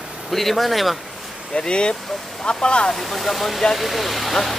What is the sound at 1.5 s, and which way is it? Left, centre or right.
Speech, left.